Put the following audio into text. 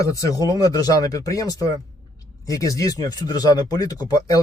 Це головне державне підприємство, яке здійснює всю державну політику по